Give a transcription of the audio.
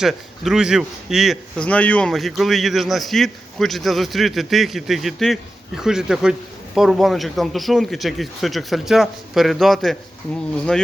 Друзів і знайомих. І коли їдеш на схід, хочеться зустріти тих і тих і тих, і хочеться хоч пару баночок там тушонки чи якийсь кусочок сальця передати знайомим.